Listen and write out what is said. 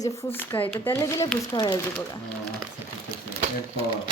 যে ফুচকা, এটা তেলে দিলে ফুচকা হয়ে যাবে। ও আচ্ছা, ঠিক আছে। এরপর?